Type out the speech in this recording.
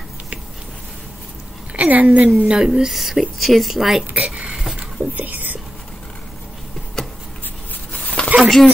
And then the nose, which is like this. I'm